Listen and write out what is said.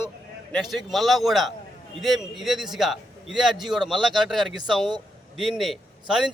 Next week మళ్ళా కూడా ఇదే దిశగా ఇదే అర్జీ కూడా మళ్ళా కలెక్టర్ గారికి ఇస్తాము. దీన్ని సాధించ.